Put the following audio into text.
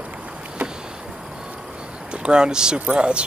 The ground is super hot, so